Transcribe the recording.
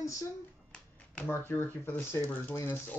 And marquee rookie for the Sabres, Linus.